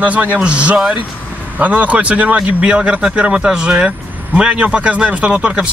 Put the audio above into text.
Названием «Жарь». Оно находится в универмаге «Белгород» на первом этаже. Мы о нем пока знаем, что оно только в